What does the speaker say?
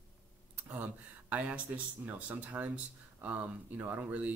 I ask this, sometimes, I don't really